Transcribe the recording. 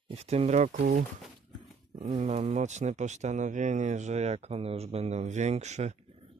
I w tym roku mam mocne postanowienie, że jak one już będą większe,